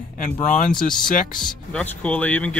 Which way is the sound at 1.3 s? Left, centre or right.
Centre.